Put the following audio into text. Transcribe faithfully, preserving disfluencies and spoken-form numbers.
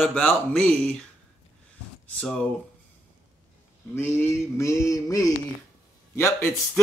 About me. So, me, me, me. Yep, it's still.